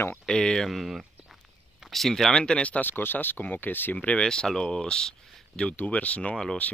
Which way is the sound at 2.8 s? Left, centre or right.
Left.